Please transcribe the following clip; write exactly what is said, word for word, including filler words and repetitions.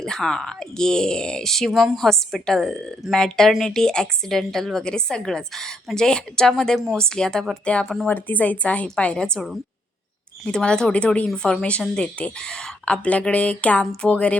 हां, ये Shivam hospital, maternity, accidental वगैरे सगळंच. म्हणजे ह्याच्यामध्ये मोस्टली आता वरती आपण वरती जायचं आहे पायऱ्या चढून. मी तुम्हाला थोडी थोडी इन्फॉर्मेशन देते. आपल्याकडे कॅम्प वगैरे.